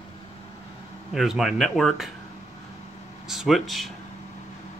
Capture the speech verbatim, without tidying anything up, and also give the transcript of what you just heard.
There's my network switch.